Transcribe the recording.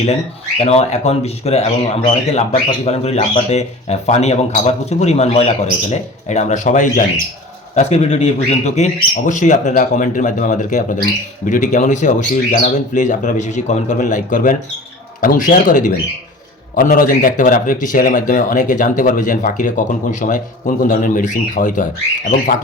দিলেন কেন এখন বিশেষ করে, এবং আমরা অনেকে লাভবার্ড পাখি পালন করি, লাভবার্ডে পানি এবং খাবার প্রচুর পরিমাণ ময়লা করে ফেলে, এটা আমরা সবাই জানি। আজকের ভিডিওটি এই পর্যন্ত কি। অবশ্যই আপনারা কমেন্টের মাধ্যমে আমাদেরকে আপনাদের ভিডিওটি কেমন হয়েছে অবশ্যই জানাবেন। প্লিজ আপনারা বেশি বেশি কমেন্ট করবেন, লাইক করবেন এবং শেয়ার করে দিবেন, অন্যরা যেন দেখতে পারে। আপনি একটি শেয়ারের মাধ্যমে অনেকে জানতে পারবে যে পাখিরে কখন কোন সময় কোন কোন ধরনের মেডিসিন খাওয়াইতে হয় এবং পাখি।